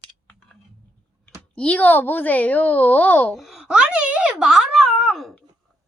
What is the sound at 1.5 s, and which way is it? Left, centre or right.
Speech, left.